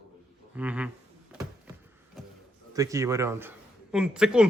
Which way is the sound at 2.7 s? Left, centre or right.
Centre.